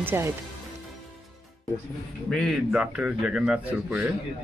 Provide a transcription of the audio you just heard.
Panchayat. Me doctor Jagannath Surpure.